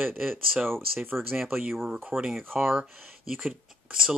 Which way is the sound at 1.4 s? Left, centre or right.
Centre.